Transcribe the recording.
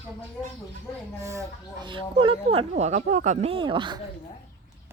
จะมาเลี้ยงอยู่ได้ไงกูเอาวัว กูละปวดหัวกับพ่อกับแม่ว่ะ ได้ไง